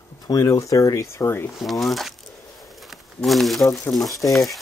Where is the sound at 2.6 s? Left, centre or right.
Centre.